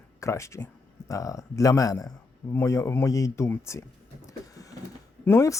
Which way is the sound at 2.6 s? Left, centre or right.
Left.